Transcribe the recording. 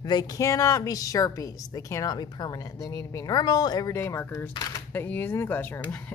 They cannot be Sharpies. They cannot be permanent. They need to be normal, everyday markers that you use in the classroom.